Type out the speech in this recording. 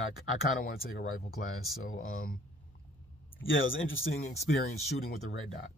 I kind of want to take a rifle class. So yeah, it was an interesting experience shooting with the red dot.